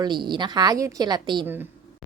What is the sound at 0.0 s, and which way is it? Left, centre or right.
A woman's voice, centre.